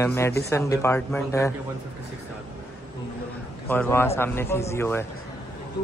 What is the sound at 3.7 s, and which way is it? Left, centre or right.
Speech, centre.